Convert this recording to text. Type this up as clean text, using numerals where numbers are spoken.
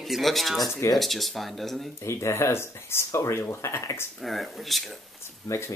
He looks just fine, doesn't he? He does. He's so relaxed. All right, we're just gonna. Makes me.